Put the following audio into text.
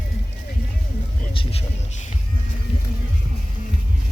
25,000।